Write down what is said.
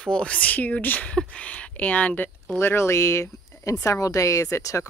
It was huge, and literally in several days it took